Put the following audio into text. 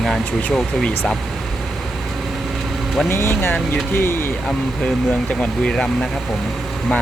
งานชูโชคทวีทรัพย์ วันนี้งานอยู่ที่อำเภอเมืองจังหวัดบุรีรัมย์นะครับผมมา